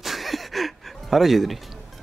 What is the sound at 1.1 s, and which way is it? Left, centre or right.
Speech, centre.